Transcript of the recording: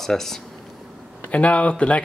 Process. And now the next